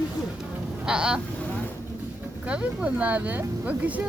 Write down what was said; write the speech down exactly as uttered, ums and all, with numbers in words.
Aa. Komik bunlar abi. Bakışı.